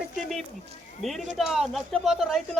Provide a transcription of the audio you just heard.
మీరు గిట నష్టపోతారు రైతులు.